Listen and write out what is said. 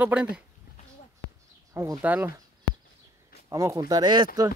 Pariente. Vamos a juntarlo. Vamos a juntar esto.